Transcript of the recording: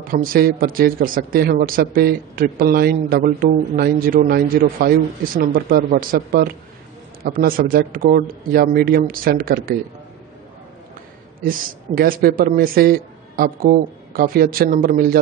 हमसे परचेज कर सकते हैं व्हाट्सएप पे 9992290905 इस नंबर पर व्हाट्सएप पर अपना सब्जेक्ट कोड या मीडियम सेंड करके। इस गैस पेपर में से आपको काफ़ी अच्छे नंबर मिल जाते।